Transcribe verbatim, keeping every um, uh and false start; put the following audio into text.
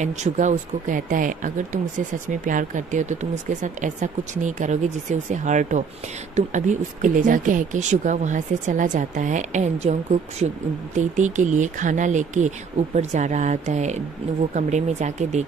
And Suga उसको कहता है, अगर तुम उसे सच में प्यार करते हो तो तुम उसके साथ ऐसा कुछ नहीं करोगे जिससे उसे हर्ट हो, तुम अभी उसको ले जा। कह के शुगा वहाँ से चला जाता है। एंड जोंगकुक तेते के लिए खाना लेके ऊपर जा रहा होता है। वो कमरे में जाके देख।